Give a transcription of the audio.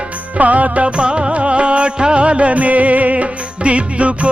పాత పాఠాలనే దిద్దుకో.